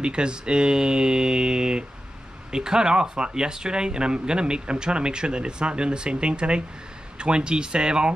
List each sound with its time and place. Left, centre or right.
0.0 s speech: right